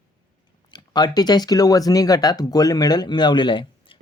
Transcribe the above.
48 kilo वजनी गटात gold medal मिळवलेलं आहे.